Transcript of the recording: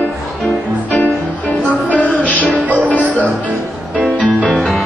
На нашей полустанке.